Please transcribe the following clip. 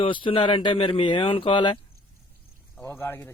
వస్తున్నారంటే మీరు ఏమనుకోవాలి?